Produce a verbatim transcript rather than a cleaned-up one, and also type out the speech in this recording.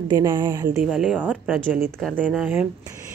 देना है हल्दी वाले और प्रज्वलित कर देना है।